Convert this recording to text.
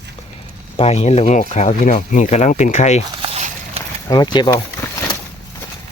ปลาเห็ดละโงกขาวพี่น้องนี่กำลังเป็นไข่ เอามาเก็บเอา